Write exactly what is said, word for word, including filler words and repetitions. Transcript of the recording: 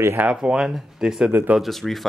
Already have one. They said that they'll just refund.